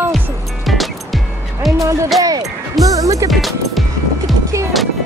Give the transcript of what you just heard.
Awesome. Ain't none of that. Look at the kid.